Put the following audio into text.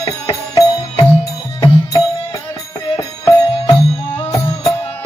அம்மா.